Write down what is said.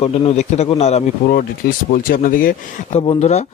Continue দেখতে থাকুন, আর আমি পুরো ডিটেলস বলছি আপনাদেরকে। তো বন্ধুরা,